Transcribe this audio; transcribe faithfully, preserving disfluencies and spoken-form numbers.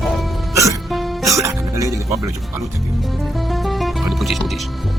ঠান্ডাটা লেগে গেলে কম বেরোচ্ছে, ভালো থাকে। পঁচিশ পঁচিশ।